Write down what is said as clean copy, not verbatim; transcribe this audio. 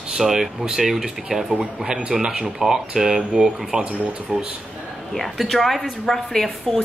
So we'll see, we'll just be careful. We're heading to a national park to walk and find some waterfalls. Yeah. The drive is roughly a 40